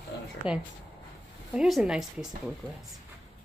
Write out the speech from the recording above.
Sure. Thanks. Well, here's a nice piece of blue glass.